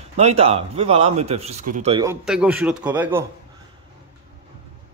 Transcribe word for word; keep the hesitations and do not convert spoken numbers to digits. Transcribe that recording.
No i tak, wywalamy te wszystko tutaj od tego środkowego.